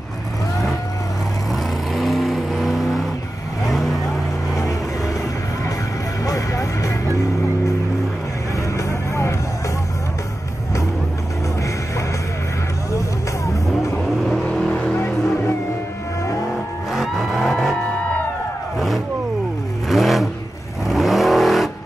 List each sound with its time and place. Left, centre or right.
1.5 s vehicle: centre
6.2 s music: left
8.7 s vehicle: left
14.2 s vehicle: centre
15.0 s music: left
16.9 s vehicle: centre
19.9 s vehicle: centre